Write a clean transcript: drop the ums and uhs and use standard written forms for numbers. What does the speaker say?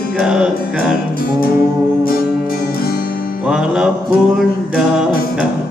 Meninggalkanmu, walaupun datang.